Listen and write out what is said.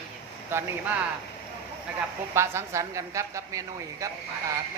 ตอนนี้มานะครับพบปะสังสรรค์กันครับกับเมนูครับ